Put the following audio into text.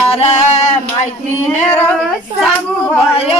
माइती मेरो सागु भयो।